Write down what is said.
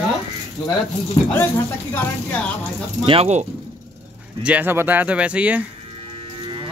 अरे घर तक की गारंटी है भाई साहब। यहाँ को जैसा बताया था वैसे ही है।